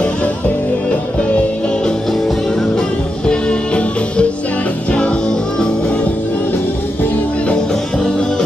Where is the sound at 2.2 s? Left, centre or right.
Centre.